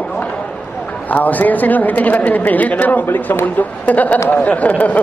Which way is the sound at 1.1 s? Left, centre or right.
Left.